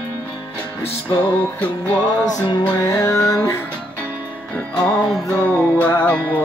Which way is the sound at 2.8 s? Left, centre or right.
Left.